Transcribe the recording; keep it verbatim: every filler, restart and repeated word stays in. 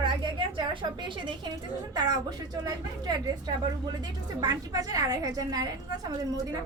আগে আগে যারা শপে এসে দেখে নিতে চাচ্ছেন তারা অবশ্যই চলে আসবেন। একটু অ্যাড্রেসটা আবারও বলে দিই, এটা হচ্ছে বান্টি বাজার, আড়াই হাজার নারায়ণগঞ্জ, আমাদের মদিনা।